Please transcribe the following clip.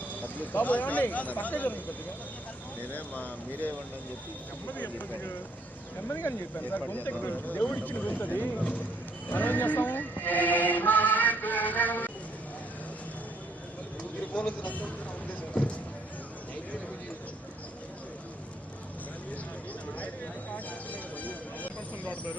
బాబు ఏమండి, పక్కకి జరగండి కొద్దిగా. నేనే మా మీరే ఇవ్వండి అని చెప్పి చెప్పాను. నెమ్మదిగా అని చెప్పాను సార్. గొంతు ఎక్కువ, దేవుడు ఇచ్చిన గొంతు అది. మనం ఏం చేస్తాము? పర్సన్ వాడతారు.